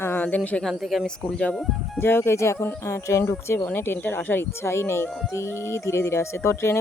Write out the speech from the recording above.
দেন সেখান থেকে আমি স্কুল যাব। যাই হোক, এই যে এখন ট্রেন ঢুকছে বনে, ট্রেনটার আসার ইচ্ছাই নেই, অতি ধীরে ধীরে আসছে। তো ট্রেনে।